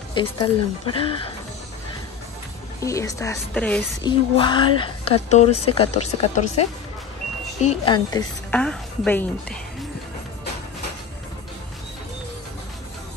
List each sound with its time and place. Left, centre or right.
0.1 s a woman's voice: centre
2.8 s a woman's voice: centre
4.4 s a woman's voice: centre